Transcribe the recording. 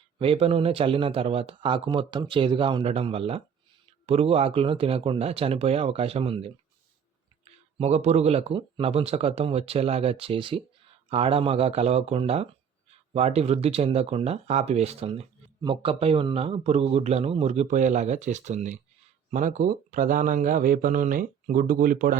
వేప నూనె చల్లిన తర్వాత ఆకు మొత్తం చేదుగా ఉండటం వల్ల పురుగు ఆకులను తినకుండా చనిపోయే అవకాశం ఉంది. మగ పురుగులకు నపుంసకత్వం వచ్చేలాగా చేసి ఆడ మగ కలవకుండా వాటి వృద్ధి చెందకుండా ఆపివేస్తుంది. మొక్కపై ఉన్న పురుగు గుడ్లను మురిగిపోయేలాగా చేస్తుంది. మనకు ప్రధానంగా వేప నూనె గుడ్డు కూలిపోవడానికి.